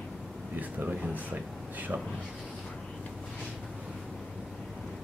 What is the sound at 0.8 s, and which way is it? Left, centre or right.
Speech, right.